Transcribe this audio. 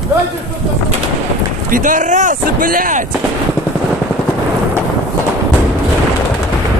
Пидорасы, блядь!